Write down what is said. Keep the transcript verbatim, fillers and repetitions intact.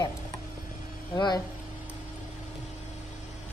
บ อร่อย